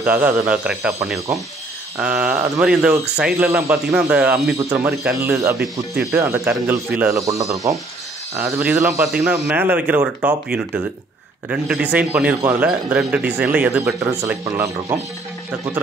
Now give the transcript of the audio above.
அதை நான் கரெக்டாக பண்ணியிருக்கோம். அது மாதிரி இந்த சைட்லலாம் பார்த்திங்கன்னா அந்த அம்மி குத்துற மாதிரி கல் அப்படி குத்திட்டு அந்த கருங்கல் ஃபீல் அதில் கொண்டு வந்திருக்கோம். அது மாதிரி இதெல்லாம் பார்த்திங்கன்னா மேலே வைக்கிற ஒரு டாப் யூனிட். இது ரெண்டு டிசைன் பண்ணியிருக்கோம். அதில் இந்த ரெண்டு டிசைனில் எது பெட்டர்னு செலக்ட் பண்ணலான்னு இருக்கோம். இந்த குத்துற.